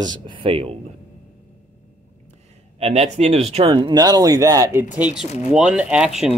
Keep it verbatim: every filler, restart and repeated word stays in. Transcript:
Failed. And that's the end of his turn. Not only that, it takes one action.